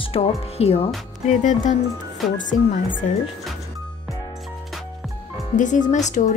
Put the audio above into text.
Stop here rather than forcing myself. This is my story.